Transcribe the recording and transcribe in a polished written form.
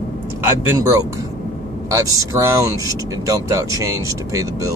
I've been broke. I've scrounged and dumped out change to pay the bills.